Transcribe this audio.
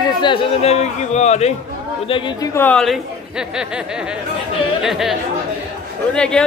Licença do neguinho que gola, hein? O neguinho que gola, hein? O neguinho.